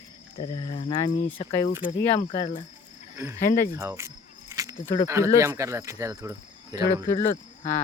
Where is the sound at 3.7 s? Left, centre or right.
Centre.